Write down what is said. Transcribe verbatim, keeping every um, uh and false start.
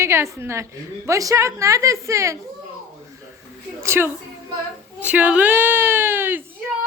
Gelsinler. Başak neredesin? Çal Çalış.